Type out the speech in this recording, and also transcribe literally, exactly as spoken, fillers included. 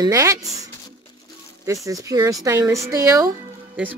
And that, this is pure stainless steel. This